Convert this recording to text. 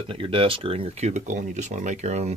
At your desk or in your cubicle and you just want to make your own.